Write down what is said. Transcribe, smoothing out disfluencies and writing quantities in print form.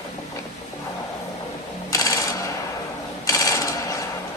(no speech)